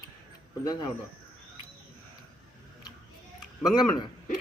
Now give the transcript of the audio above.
இப்படிதான் சாப்பிடுவோம். வெங்காயம் பண்ணுவேன்.